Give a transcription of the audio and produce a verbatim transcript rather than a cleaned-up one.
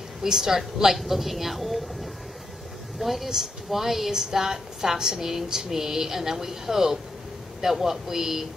We start like looking at, well, why does, why is that fascinating to me? And then we hope that what we